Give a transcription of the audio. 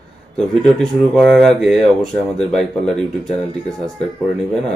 তো ভিডিওটি শুরু করার আগে অবশ্যই আমাদের বাইক পার্লার ইউটিউব চ্যানেলটিকে সাবস্ক্রাইব করে নেবেন।